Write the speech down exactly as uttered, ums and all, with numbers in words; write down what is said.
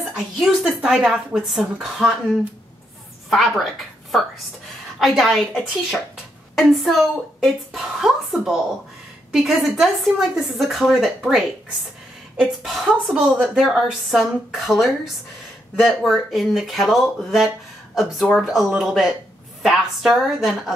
I used this dye bath with some cotton fabric first. I dyed a t-shirt. And so it's possible, because it does seem like this is a color that breaks, it's possible that there are some colors that were in the kettle that absorbed a little bit faster than